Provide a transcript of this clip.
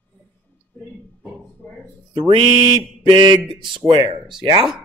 Three big squares. Three big squares, yeah?